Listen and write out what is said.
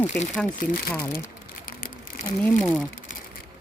เป็นคลังสินค้าเลย อันนี้หมวก